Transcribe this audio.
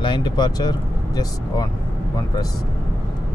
Line departure, just on, one press.